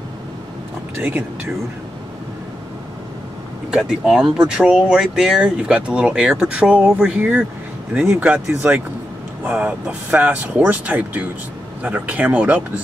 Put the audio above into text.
I'm digging it, dude. You've got the armor patrol right there. You've got the little air patrol over here. And then you've got these like the fast horse type dudes that are camoed up.